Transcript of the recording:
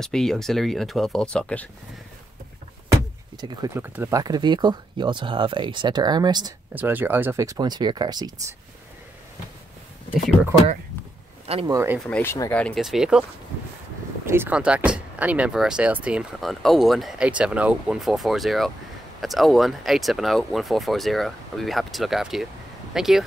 USB, auxiliary and a 12-volt socket. If you take a quick look at the back of the vehicle, you also have a center armrest as well as your ISOFIX points for your car seats. If you require any more information regarding this vehicle, please contact any member of our sales team on 01 870 1440. That's 01 870 1440, and we'll be happy to look after you. Thank you.